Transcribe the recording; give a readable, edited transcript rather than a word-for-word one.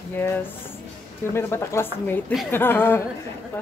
Yes. Pero meron ba ta classmate?